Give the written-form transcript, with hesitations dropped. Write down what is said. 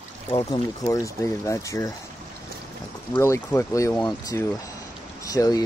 Welcome to Corey's Big Adventure. I really quickly want to show you.